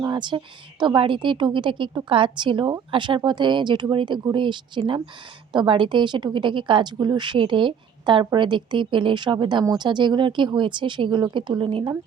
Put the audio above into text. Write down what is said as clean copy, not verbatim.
আছে। তো বাড়িতে টুকিটাকি একটু কাজ ছিল, আসার পথে জেঠু বাড়িতে ঘুরে এসেছিলাম। তো বাড়িতে এসে টুকিটাকি কাজগুলো সেরে তারপরে দেখতেই পেলে সবেদা মোচা যেগুলো আর কি হয়েছে সেগুলোকে তুলে নিলাম।